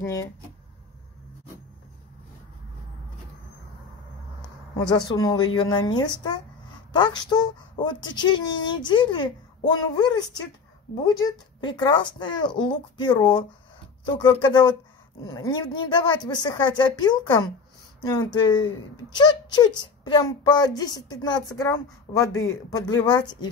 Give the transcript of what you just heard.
Вот засунул ее на место. Так что вот в течение недели он вырастет, будет прекрасное лук-перо. Только когда вот не давать высыхать опилкам, вот, чуть-чуть, прям по 10-15 грамм воды подливать и